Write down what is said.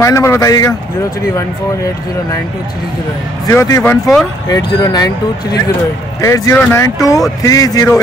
Mobile number बताइएगा। 03148092308। 0314 8092308। 8092308।